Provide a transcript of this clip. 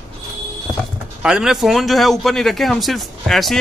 आज हमने फ़ोन जो है ऊपर नहीं रखे, हम सिर्फ ऐसे।